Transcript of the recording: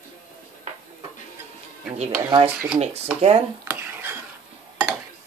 And give it a nice good mix again.